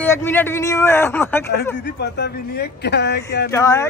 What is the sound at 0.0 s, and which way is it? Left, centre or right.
A man's voice, centre.